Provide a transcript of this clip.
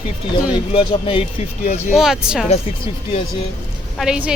50, যেমন এগুলো আছে আপনার 850 আছে। ও আচ্ছা। এটা 650 আছে। আর এই যে।